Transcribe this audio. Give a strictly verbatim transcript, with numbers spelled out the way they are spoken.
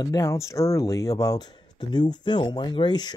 Announced early about the new film Migration.